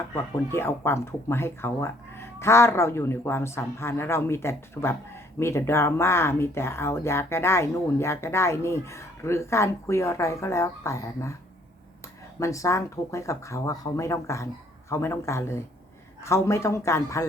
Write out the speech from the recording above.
กว่าคนที่เอาความทุกข์มาให้เขาอะถ้าเราอยู่ในความสัมพันธ์แล้วเรามีแต่แบบมีแต่ดราม่ามีแต่เอาอยากจะได้นู่นอยากจะได้นี่ หรือการคุยอะไรก็แล้วแต่นะ มันสร้างทุกข์ให้กับเขาอะเขาไม่ต้องการ เขาไม่ต้องการเลย เขาไม่ต้องการพ